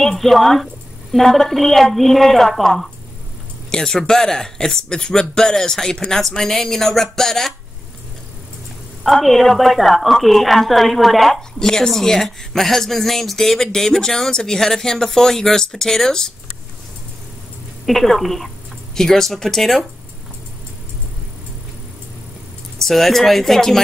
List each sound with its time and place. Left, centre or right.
0.0 s a woman's voice: centre
3.7 s speech: centre
9.0 s a woman's voice: centre
17.8 s a woman's voice: centre
22.8 s a woman's voice: centre